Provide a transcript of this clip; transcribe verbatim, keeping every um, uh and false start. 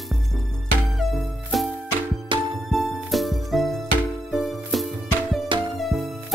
(no speech)